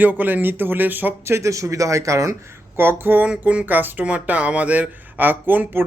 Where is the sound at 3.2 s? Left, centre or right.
Centre.